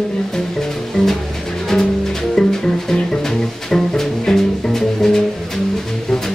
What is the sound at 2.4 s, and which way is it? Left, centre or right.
Music, centre.